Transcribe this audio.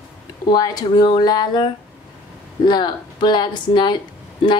White real leather, the black.